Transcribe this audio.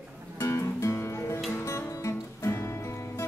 (no speech)